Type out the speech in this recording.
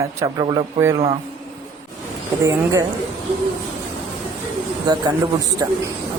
சாப்டருக்குள்ளே போயிடலாம். இது எங்கே? இதை கண்டுபிடிச்சிட்டேன்.